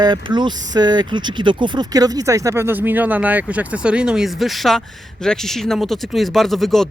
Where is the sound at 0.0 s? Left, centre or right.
Centre.